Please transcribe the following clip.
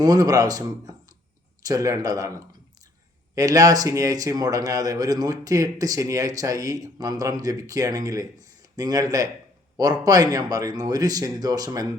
3 പ്രാവശ്യം ചൊല്ലേണ്ടതാണ്. എല്ലാ ശനിയാഴ്ചയും മുടങ്ങാതെ ഒരു 108 ശനിയാഴ്ച ഈ മന്ത്രം ജപിക്കുകയാണെങ്കിൽ നിങ്ങളുടെ ഉറപ്പായി ഞാൻ പറയുന്നു, ഒരു ശനിദോഷം.